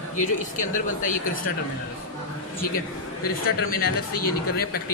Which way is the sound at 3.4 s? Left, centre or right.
Left.